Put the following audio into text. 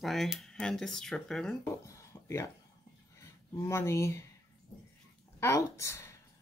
My hand is tripping. Oh, yeah. Money out.